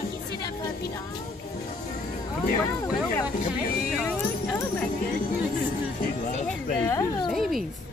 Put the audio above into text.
You see that puppy dog? Come here. Come here. Oh my goodness. She loves babies. Babies.